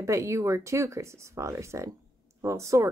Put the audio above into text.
I bet you were too, Chris's father said. Well, sort.